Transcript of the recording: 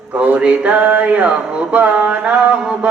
করে তাই আহ্বান।